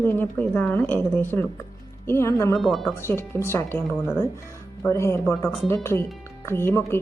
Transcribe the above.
കഴിഞ്ഞപ്പോൾ ഇതാണ് ഏകദേശം ലുക്ക്. ഇനിയാണ് നമ്മൾ ബോട്ടോക്സ് ശരിക്കും സ്റ്റാർട്ട് ചെയ്യാൻ പോകുന്നത്. അപ്പോൾ ഒരു ഹെയർ ബോട്ടോക്സിന്റെ ക്രീമൊക്കെ.